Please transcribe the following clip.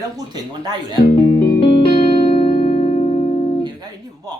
ต้องพูดถึงมันได้อยู่แล้ว เห็นไหมครับอย่างที่ผมบอก